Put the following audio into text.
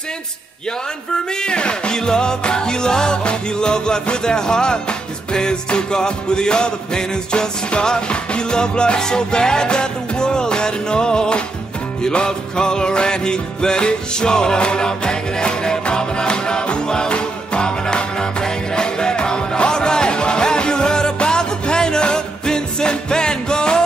Since Jan Vermeer. He loved, he loved, he loved life with that heart. His painters took off where the other painters just stopped. He loved life so bad that the world had to know. He loved color and he let it show. All right, have you heard about the painter Vincent van Gogh?